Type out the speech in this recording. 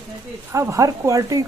आप हर क्वालिटी।